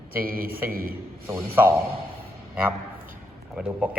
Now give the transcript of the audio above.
G402 นะครับ มาดูโปรแกรม